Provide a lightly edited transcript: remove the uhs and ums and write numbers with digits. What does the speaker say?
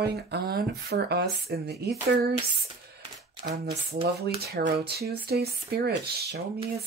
Going on for us in the ethers on this lovely Tarot Tuesday. Spirit, show me a